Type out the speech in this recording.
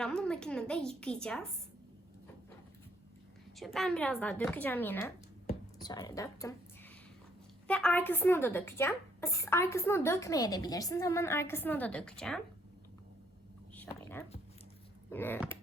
Makinede yıkayacağız. Şöyle ben biraz daha dökeceğim yine. Şöyle döktüm. Ve arkasına da dökeceğim. Siz arkasına dökmeyebilirsiniz ama ben arkasına da dökeceğim. Şöyle. Yine.